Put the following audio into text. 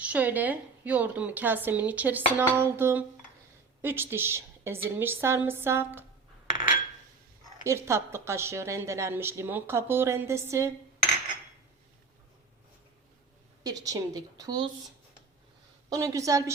Şöyle yoğurdumu kasemin içerisine aldım. 3 diş ezilmiş sarımsak, 1 tatlı kaşığı rendelenmiş limon kabuğu rendesi, 1 çimdik tuz. Bunu güzel bir